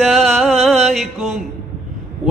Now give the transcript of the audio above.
نسائكم.